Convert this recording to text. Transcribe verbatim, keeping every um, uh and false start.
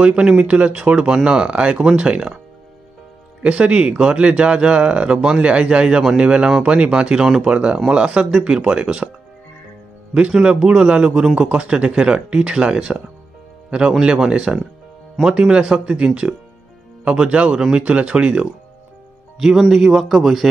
कोही पनि मृत्युलाई छोड भन्न आएको पनि छैन। यसरी घरले जा जा र वनले आइजा आइजा भन्ने बेलामा पनि बाँचिरहनु पर्दा मलाई असाध्यै पिर परेको छ। विष्णुलाई बुढो लालु गुरुङको कष्ट देखेर टिठ लागेछ र उनले भनेछन्, म तिमीलाई शक्ति दिन्छु, अब जाऊ र मृत्युलाई छोडिदेऊ। जीवनदेखि वाक्क भइसके।